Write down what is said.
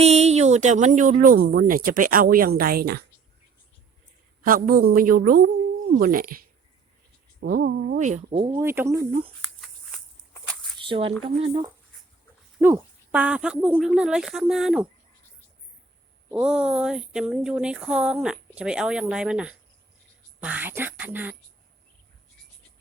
มีอยู่แต่มันอยู่ลุ่มมันน่ะจะไปเอาอย่างใดน่ะ ผักบุ้งมันอยู่ลุ่มมันน่ะ โอ้ยโอ้ยตรงนั้นเนาะ ส่วนตรงนั้นเนาะ นู่นป่าผักบุ้งทั้งนั้นเลยข้างหน้าเนาะ โอ้ยแต่มันอยู่ในคลองน่ะ จะไปเอาอย่างไรมันน่ะ ป่านักขนาด